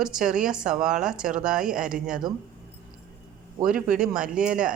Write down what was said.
ഒരു ചെറിയ സവാള ചെറുതായി അരിഞ്ഞതും ഒരു പിടി മല്ലിയില.